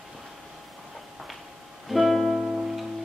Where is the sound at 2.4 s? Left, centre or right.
Centre.